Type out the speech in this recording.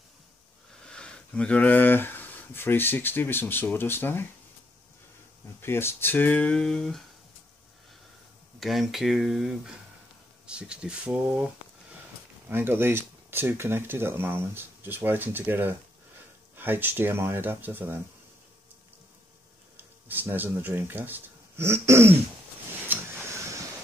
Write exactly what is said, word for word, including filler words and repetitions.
And we got a three sixty with some sawdust on it. A P S two, GameCube, sixty-four. I ain't got these two connected at the moment. Just waiting to get a H D M I adapter for them. The S N E S and the Dreamcast.